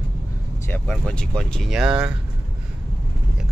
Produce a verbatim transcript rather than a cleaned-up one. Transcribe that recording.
Siapkan kunci-kuncinya. Ya.